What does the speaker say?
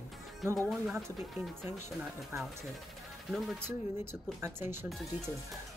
Number one, you have to be intentional about it. Number two, you need to put attention to detail.